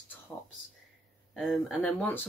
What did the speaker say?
Tops. And then once